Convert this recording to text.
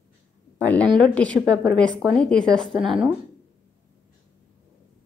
పళ్ళెంలో tissue paper వేసుకొని తీసేస్తున్నాను.